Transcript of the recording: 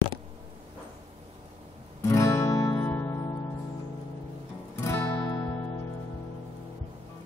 (no speech)